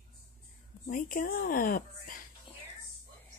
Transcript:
Wake up.